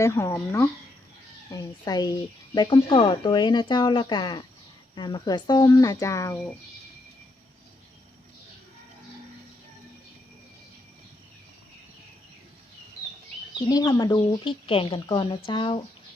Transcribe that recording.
ได้หอมเนาะ ใส่ใบก้อมก่อตวยนะเจ้า แล้วก็มะเขือส้มนะเจ้า ทีนี้เฮามาดูพริกแก๋งกั๋นก่อนนะเจ้า